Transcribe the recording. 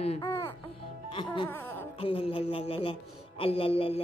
Alalalala. Alalala.